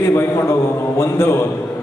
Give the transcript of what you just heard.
ಬೈಕೊಂಡು ಹೋಗೋನು ಒಂದು.